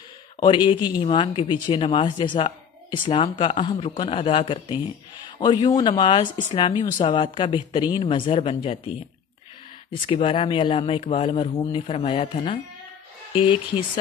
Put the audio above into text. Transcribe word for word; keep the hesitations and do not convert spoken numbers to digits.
और एक ही इमाम के पीछे नमाज जैसा इस्लाम का अहम रुकन अदा करते हैं और यूँ नमाज इस्लामी मसावत का बेहतरीन मज़हर बन जाती है, जिसके बारे में अल्लामा इकबाल मरहूम ने फरमाया था ना, एक ही।